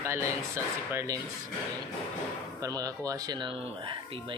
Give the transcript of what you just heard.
Lens sa zipper lens, okay? Para makakuha siya ng tibay.